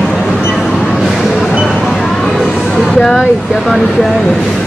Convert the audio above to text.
Đi chơi, cho con đi chơi.